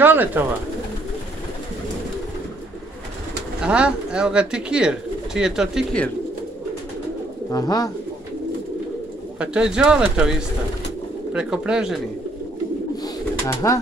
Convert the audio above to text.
Đoletova. Aha, evo ga tikir. Čiji je to tikir? Aha. Pa to je Đoletov isto. Preko preženi. Aha.